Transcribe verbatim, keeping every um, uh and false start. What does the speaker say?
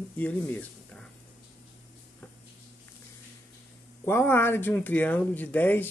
E ele mesmo, tá? Qual a área de um triângulo de dez